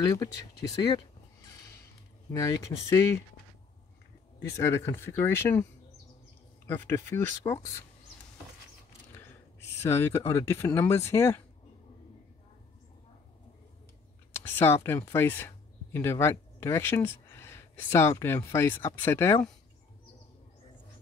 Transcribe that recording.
A little bit, do you see it? Now you can see these are the configuration of the fuse box. So you got all the different numbers here. Some of them face in the right directions, some of them face upside down.